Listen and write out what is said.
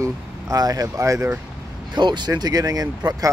I have either coached into getting in